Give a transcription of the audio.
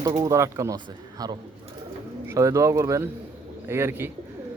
তো কবুতর আটকানো আছে আরও, সবাই দোয়া করবেন এই আর কি।